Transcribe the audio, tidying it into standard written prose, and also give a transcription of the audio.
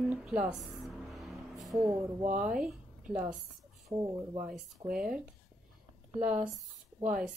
Plus 4y plus 4y squared plus y.